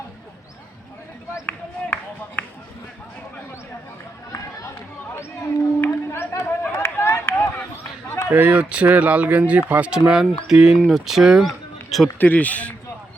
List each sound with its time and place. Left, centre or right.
1.3 s a sound: left
5.4 s chatter: left
8.3 s speech: centre
10.1 s speech: centre
12.0 s speech: left